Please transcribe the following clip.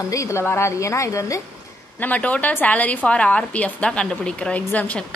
வந்து இதில் வராது. ஏன்னா இது வந்து நம்ம total salary for RPF தான் கண்டுபிடிக்கிறோம் எக்ஸம்ஷன்.